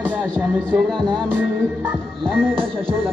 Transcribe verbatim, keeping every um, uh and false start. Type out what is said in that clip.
Medalla me sobran a mí. La medalla yo la